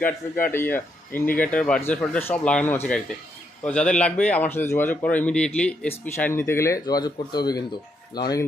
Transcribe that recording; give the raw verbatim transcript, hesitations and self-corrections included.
Guard figured, indicator, Berger ফার্জার সব লাগানো আছে গাড়িতে। তো যাদের লাগবে আমার সাথে যোগাযোগ করো immediately. SP shine নিতে গেলে যোগাযোগ করতে হবে কিন্তু, নাহলে কিন্তু।